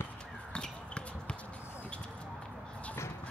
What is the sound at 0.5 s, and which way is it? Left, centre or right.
Basketball bounce, left.